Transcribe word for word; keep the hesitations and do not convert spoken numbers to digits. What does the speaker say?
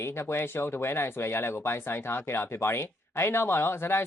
နှစ်ပွဲရှုံးတစ်ပွဲနိုင်ဆိုတဲ့ရလဒ်ကိုပိုင်ဆိုင်ထားခဲ့တာဖြစ်ပါတယ်။အဲဒီနောက်မှာတော့ဆက်တိုက်